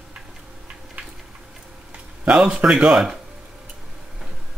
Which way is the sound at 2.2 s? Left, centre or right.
Right.